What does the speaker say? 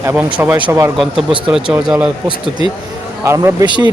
এবং সবাই সবার গন্তব্যস্থলে চলে যাওয়ার প্রস্তুতি। আর আমরা বেশি